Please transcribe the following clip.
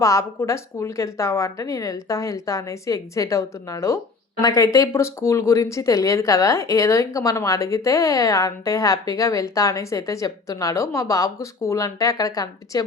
బాబు కూడా స్కూల్కెళ్తావా అంటే నేను ఎళ్తా, ఎళ్తా అనేసి ఎక్సైట్ అవుతున్నాడు. నాకైతే ఇప్పుడు స్కూల్ గురించి తెలియదు కదా! ఏదో ఇంక మనం అడిగితే అంటే హ్యాపీగా వెళ్తా అనేసి అయితే చెప్తున్నాడు. మా బాబుకు స్కూల్ అంటే అక్కడ కనిపించే